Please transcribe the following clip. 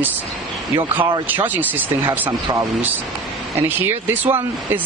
Your car charging system have some problems. And here, this one is